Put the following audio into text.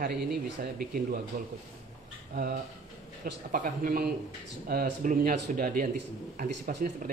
Hari ini bisa bikin dua gol, Coach. Terus apakah memang sebelumnya sudah diantisipasinya seperti